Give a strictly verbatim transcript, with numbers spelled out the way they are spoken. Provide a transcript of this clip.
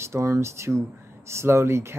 Storms to slowly